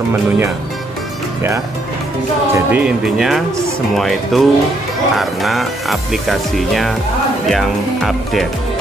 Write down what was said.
Menunya ya. Jadi intinya semua itu karena aplikasinya yang update.